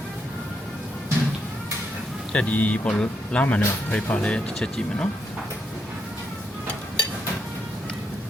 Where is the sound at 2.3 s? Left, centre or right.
Centre.